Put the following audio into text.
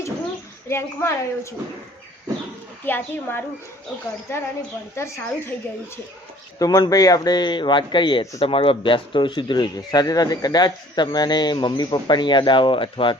જ હું રેન્કમાં રહ્યો છું. ત્યાંથી મારું ઘડતર અને ભણતર સારું થઈ ગયું છે. તો મનભાઈ, આપણે વાત કરીએ તો તમારો અભ્યાસ તો સુધર્યો છે, સાથે સાથે કદાચ તમને મમ્મી પપ્પાની યાદ આવે અથવા